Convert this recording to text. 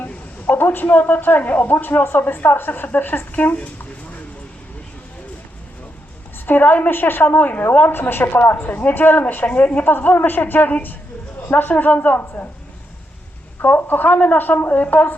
Obudźmy otoczenie, obudźmy osoby starsze przede wszystkim. Wspierajmy się, szanujmy, łączmy się, Polacy, nie dzielmy się, nie pozwólmy się dzielić naszym rządzącym. Kochamy naszą Polskę.